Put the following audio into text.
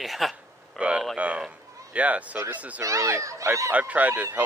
Yeah. But, like that. Yeah, so this is a really, I've tried to help.